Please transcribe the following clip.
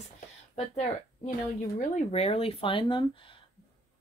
But they're, you know, you really rarely find them.